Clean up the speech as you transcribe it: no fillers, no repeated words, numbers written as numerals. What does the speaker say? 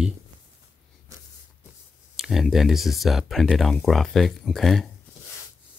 And then this is printed on graphic, okay?